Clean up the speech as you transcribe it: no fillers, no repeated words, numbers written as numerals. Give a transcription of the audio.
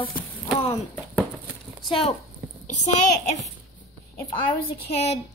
So say if I was a kid.